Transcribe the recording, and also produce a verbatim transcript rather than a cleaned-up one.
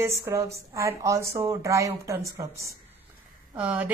Scrubs and also dry Ubtan scrubs. Uh,